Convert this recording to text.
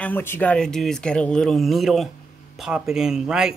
And what you got to do is get a little needle, pop it in right